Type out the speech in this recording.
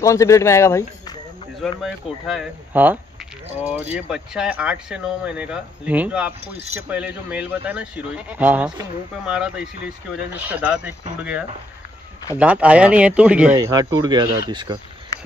कौन से ब्रीड में आएगा भाई? रिजवान भाई कोठा है। हाँ। और ये बच्चा है 8 से 9 महीने का, लेकिन जो आपको इसके पहले जो मेल बताया ना सिरोही, हाँ। इसके मुंह पे मारा था, इसीलिए इसकी वजह से इसका दांत एक टूट गया। दांत आया नहीं है, टूट गया। नहीं, हाँ टूट गया दांत इसका।